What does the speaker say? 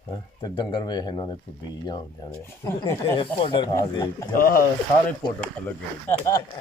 ہیں، تے ڈنگر ویکھ ایہناں دے کدی جان جاندے۔ پاؤڈر۔ ہاں جی، سارے پاؤڈر تے لگے۔